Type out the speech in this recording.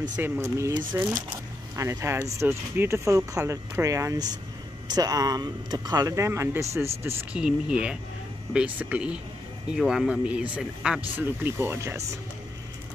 Say Mermaizing, and it has those beautiful colored crayons to color them, and this is the scheme here. Basically, you are mermaizing, absolutely gorgeous.